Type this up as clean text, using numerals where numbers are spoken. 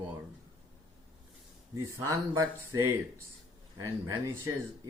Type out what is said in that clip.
The sun but sets and vanishes.